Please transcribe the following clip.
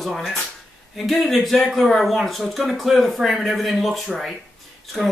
On it and get it exactly where I want it, so it's going to clear the frame and everything looks right. It's going to